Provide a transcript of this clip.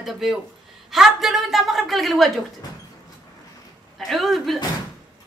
Dambeeyo hadda dhow intaa maqrib kala gelin waa joogta. Acuudu bil.